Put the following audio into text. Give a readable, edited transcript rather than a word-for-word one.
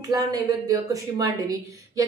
कुठला नैवेद्य कशी मांडणी.